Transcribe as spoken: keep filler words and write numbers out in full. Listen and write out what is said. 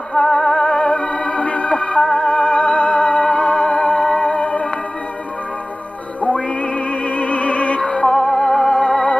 Hand in hand, sweetheart.